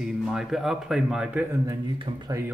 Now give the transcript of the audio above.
My bit. I'll play my bit and then you can play